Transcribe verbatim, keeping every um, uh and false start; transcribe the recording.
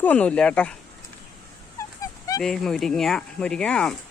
ഒന്നുമില്ല കേട്ടോ. ദേ മുരിങ്ങ, മുരിങ്ങ.